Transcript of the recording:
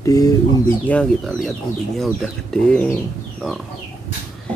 Di umbinya kita lihat umbinya udah gede. Nah.